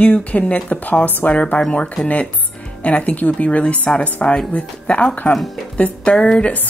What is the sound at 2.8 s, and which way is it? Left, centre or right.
Speech, left.